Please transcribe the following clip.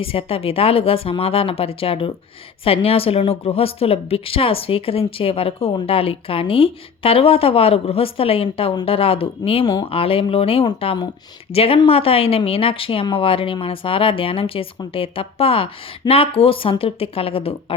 శత విధాలుగా సమాధానపరిచాడు. సన్యాసులను గృహస్థుల భిక్ష స్వీకరించే వరకు ఉండాలి, కానీ తరువాత వారు గృహస్థుల ఇంట ఉండరాదు. మేము ఆలయంలోనే ఉంటాము. జగన్మాత అయిన మీనాక్షి అమ్మవారిని మనసారా ధ్యానం చేసుకుంటే తప్ప నాకు సంతృప్తి కలగదు.